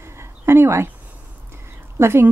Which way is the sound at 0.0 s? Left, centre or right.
Right.